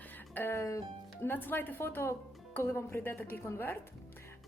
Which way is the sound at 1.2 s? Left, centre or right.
Left.